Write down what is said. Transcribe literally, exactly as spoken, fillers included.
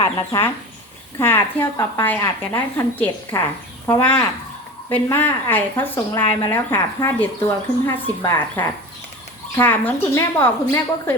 ทนะคะ ค่ะเที่ยวต่อไปอาจจะได้พันเจ็ดค่ะ เพราะว่าเป็นมาไอเขาส่งไลน์มาแล้วค่ะ ผ้าเด็ดตัวขึ้นห้าสิบบาทค่ะ ค่ะ เหมือนคุณแม่บอกคุณแม่ก็เคย